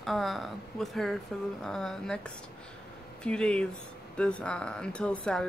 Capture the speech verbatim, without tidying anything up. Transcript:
uh, with her for the uh, next few days, this uh, until Saturday.